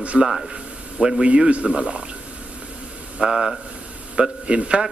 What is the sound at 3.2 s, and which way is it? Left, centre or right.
Speech, centre.